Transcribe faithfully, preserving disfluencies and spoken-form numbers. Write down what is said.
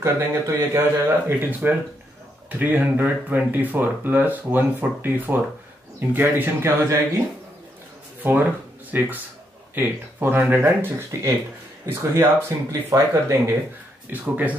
कर देंगे तो ये क्या हो जाएगा, eighteen square three hundred twenty four plus one forty four, इनकी एडिशन क्या हो जाएगी, four six eight, four hundred and sixty eight. इसको ही आप सिंप्लीफाई कर देंगे। इसको कैसे